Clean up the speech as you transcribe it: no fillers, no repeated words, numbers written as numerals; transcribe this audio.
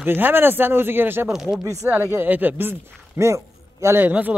Hamma narsani o'ziga yarasha bir hobbisi haligi aytadi. Biz men haligi nima.